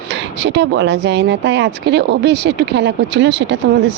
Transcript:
সেটা বলা যায় না। তাই আজকের ও বেশ একটু খেলা করছিল, সেটা তোমাদের।